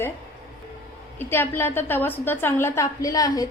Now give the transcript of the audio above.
इथे आपला आता तवासुद्धा चांगला तापलेला आहे.